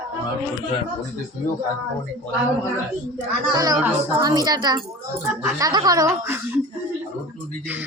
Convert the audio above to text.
চলো আমি tata tata করো।